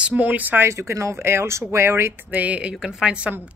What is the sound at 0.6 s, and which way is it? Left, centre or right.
Speech, right.